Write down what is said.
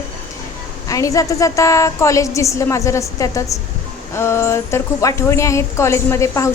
आणि जाता जाता कॉलेज दिसलं माझं रस्त्यातच. तर खूप आठवणी आहेत कॉलेजमध्ये पाहू.